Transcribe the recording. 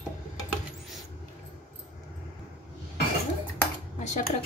अशा प्रकारे.